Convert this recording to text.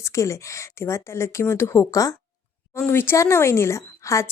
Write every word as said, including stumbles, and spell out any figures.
केलं आहे. तेव्हा आता लकी म्हणतो, हो का, मग विचार ना वहिनीला. हाच.